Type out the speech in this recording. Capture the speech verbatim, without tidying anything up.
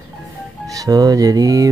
So, jadi.